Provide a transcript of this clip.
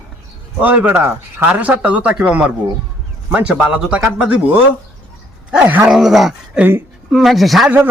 ওই বেড়া, 7.5টা জুতা কিবা মারবো? মানুষ বালা জুতা কাটবা দিব। এই হারাম দাদা, এই মানুষ 7.5।